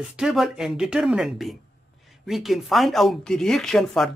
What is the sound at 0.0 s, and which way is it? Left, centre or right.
Speech, centre.